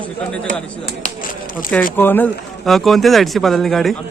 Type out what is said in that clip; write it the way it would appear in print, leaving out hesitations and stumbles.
श्रीखंडेच्या गाडीशी झाली. ओके, कोणत्या साईडची पळाली गाडी?